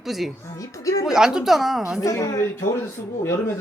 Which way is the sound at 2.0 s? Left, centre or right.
Left.